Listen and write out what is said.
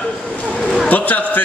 Podczas